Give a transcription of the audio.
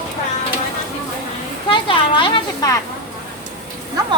ใช่จ้ะ150 บาท น้องหม